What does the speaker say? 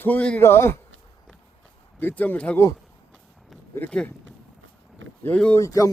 토요일이라 늦잠을 자고 이렇게 여유 있게.